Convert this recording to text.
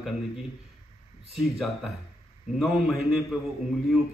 करने की सीख जाता है। 9 महीने पे वो उंगलियों।